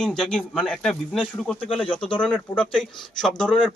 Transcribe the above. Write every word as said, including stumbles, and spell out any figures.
Jeggings, মানে একটা business শুরু করতে গেলে যত ধরনের প্রোডাক্ট চাই সব ধরনের।